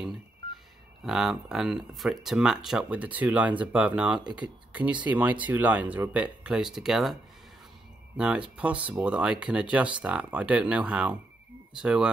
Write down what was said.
And for it to match up with the two lines above. Now, can you see my two lines are a bit close together? Now, it's possible that I can adjust that, but I don't know how. So